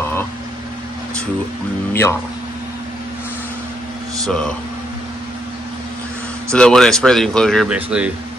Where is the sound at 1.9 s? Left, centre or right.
Centre.